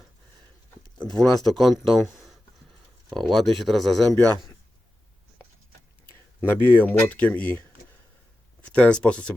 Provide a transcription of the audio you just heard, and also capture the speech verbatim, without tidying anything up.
Dwunastokątną. O, ładnie się teraz zazębia. Nabiję ją młotkiem i w ten sposób sobie.